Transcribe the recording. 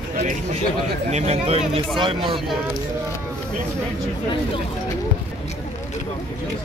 Ne mendojmë njësoj, mor burrë.